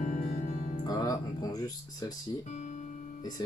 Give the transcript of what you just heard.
Alors là, on prend juste celle-ci et celle.